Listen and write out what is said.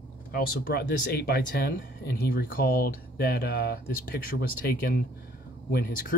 I also brought this 8x10, and he recalled that this picture was taken when his crew